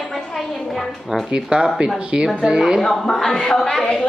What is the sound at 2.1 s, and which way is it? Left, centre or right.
Speech, right.